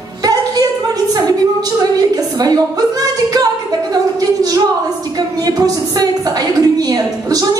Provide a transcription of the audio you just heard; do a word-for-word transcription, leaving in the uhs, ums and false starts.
Пять лет молиться о любимом человеке своем. Вы знаете, как это, когда он тянет жалости ко мне и просит секса, а я говорю нет, потому что он